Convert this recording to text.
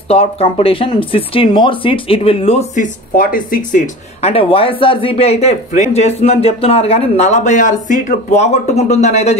Competition and 16 more seats, it will lose 46 seats. అంటే వైఎస్ఆర్సీపీ అయితే frame చేస్తుందని చెప్తున్నారు, కానీ 46 సీట్లు పోగొట్టుకుంటుందని అయితే.